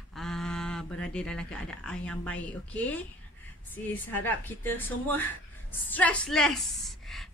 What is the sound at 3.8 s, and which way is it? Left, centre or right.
A woman's voice, centre.